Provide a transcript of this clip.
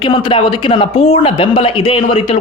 ಮುಖ್ಯಮಂತ್ರಿ ಆಗೋದಕ್ಕೆ ನನ್ನ ಪೂರ್ಣ ಬೆಂಬಲ ಇದೆ ಎನ್ನುವ ರೀತಿಯಲ್ಲೂ.